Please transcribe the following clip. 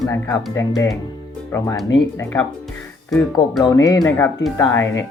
นะครับ แดงๆประมาณนี้นะครับ คือกบเหล่านี้นะครับที่ตายเนี่ย